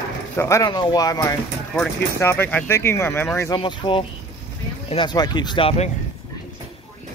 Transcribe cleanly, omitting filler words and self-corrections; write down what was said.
So I don't know why my recording keeps stopping. I'm thinking my memory is almost full, and that's why it keeps stopping.